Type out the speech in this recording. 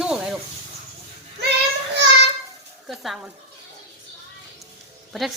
นู่นไงลูก แม่ มะเขือ ก็สั่งมัน ไปแท็ก